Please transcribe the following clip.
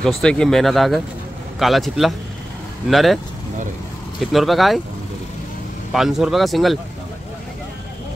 दोस्तों ये मैना दाग है, काला चितला नर है। कितने रुपए का है? 500 रुपये का सिंगल।